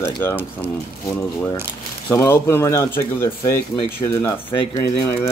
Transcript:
I got them from who knows where. So I'm gonna open them right now and check if they're fake. Make sure they're not fake or anything like that.